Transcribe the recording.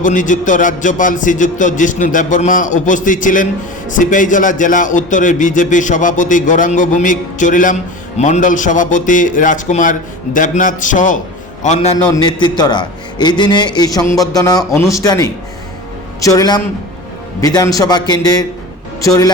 নবনিযুক্ত রাজ্যপাল শ্রীযুক্ত জিষ্ণু দেববর্মা উপস্থিত ছিলেন। সিপাহীজলা জেলা উত্তরের বিজেপি সভাপতি গৌরাঙ্গ ভৌমিক, চরিলাম মণ্ডল সভাপতি রাজকুমার দেবনাথ সহ অন্যান্য নেতৃত্বরা। এই দিনে এই সংবর্ধনা অনুষ্ঠানে চরিলাম বিধানসভা কেন্দ্রের চরিলাম।